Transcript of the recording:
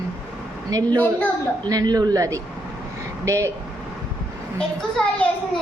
నెల్లూరు. నెల్లూరులో. నెల్లూరులో అది డే. ఎక్కువసార్లు చేసింది.